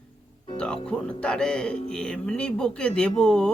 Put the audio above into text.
তখন তারে এমনি বকে দেব।